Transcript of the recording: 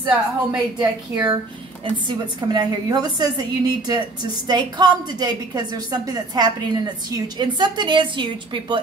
Homemade deck here and see what's coming out here. Jehovah says that you need to stay calm today because there's something that's happening and it's huge. And something is huge, people.